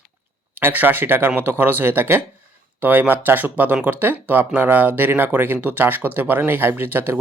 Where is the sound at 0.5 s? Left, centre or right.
Right.